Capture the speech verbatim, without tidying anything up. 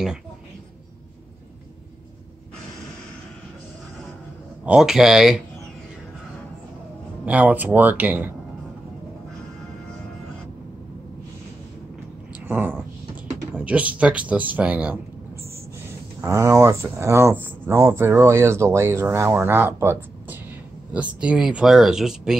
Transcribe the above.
Okay. Now it's working. Huh. I just fixed this thing. I don't know if I don't know if it really is the laser now or not, but this D V D player is just being